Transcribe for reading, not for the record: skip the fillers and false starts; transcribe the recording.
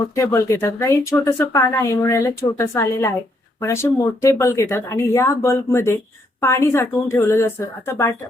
मोठे बल्क येतात. आता हे छोटंसं पान आहे म्हणून याला छोटंसं आलेलं आहे, पण असे मोठे बल्क येतात आणि या बल्कमध्ये पाणी साठवून ठेवलं जातं. आता.